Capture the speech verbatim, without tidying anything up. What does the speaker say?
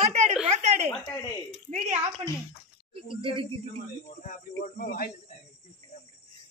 போட்டாடு போட்டாடு. Video of பண்ணு.